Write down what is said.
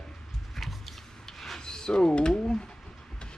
So.